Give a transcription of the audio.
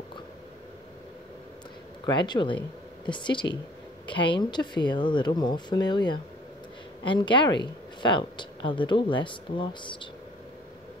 Gradually, the city came to feel a little more familiar, and Gary felt a little less lost.